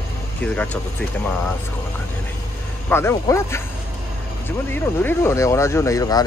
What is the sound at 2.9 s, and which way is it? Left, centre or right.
Speech, centre.